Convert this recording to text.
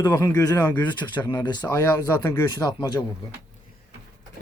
Bakın gözüne, gözü çıkacak neredeyse. Ayağı zaten göğsüne atmaca vurdu.